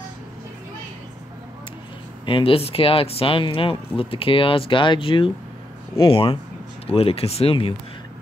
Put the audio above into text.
And this is Chaotix signing out. Let the chaos guide you, or let it consume you.